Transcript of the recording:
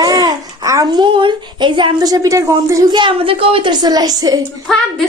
হ্যাঁ, আম্মুর এই যে আমদোসা পিঠার গন্ধ শুকে আমাদের কবিতা চলে আসছে। ফাঁক।